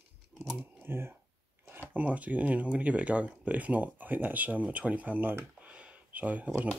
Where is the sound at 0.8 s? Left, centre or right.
Right.